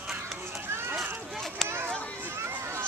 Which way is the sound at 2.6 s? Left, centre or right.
Right.